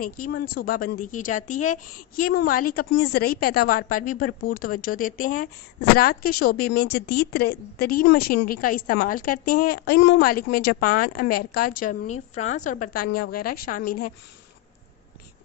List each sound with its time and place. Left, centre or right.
0.2 s a woman's voice: left